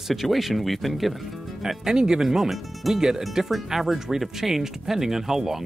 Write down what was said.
Situation we've been given. At any given moment, we get a different average rate of change depending on how long